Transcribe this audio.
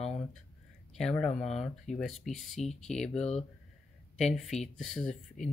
Camera mount, USB-C cable, 10 feet. This is if in